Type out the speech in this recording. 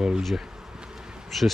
Ludzie.